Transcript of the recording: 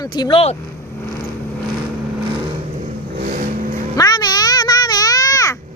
ำถิ่มโลด มาแหม มาแหม